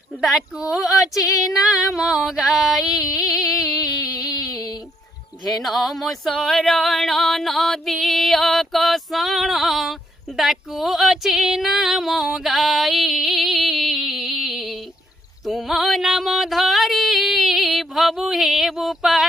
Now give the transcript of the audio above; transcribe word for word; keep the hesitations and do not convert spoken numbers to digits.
ଡାକୁ ଅଛି ନାମ ଗାଇ, ଘେନ ମୋ ଶରଣ ନଦୀୟ କଷଣ, ଡାକୁ ଅଛି ନାମ ଗାଇ। ତୁମ ନାମ ଧରି ଭବୁ ହେବୁ।